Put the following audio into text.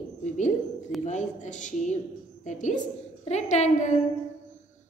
We will revise a shape, that is rectangle.